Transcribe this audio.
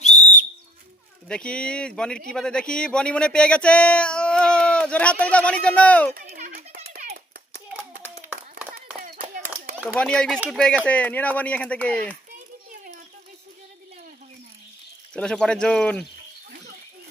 দেখি বনির কি বাজে, দেখি বনি মনে পেয়ে গেছে। ও জোরে হাত তালি দাও বনির জন্য। তো বনি ওই বিস্কুট পেয়ে গেছে, নিয়ে নাও বনি এখান থেকে। চলো এসো পরের জন।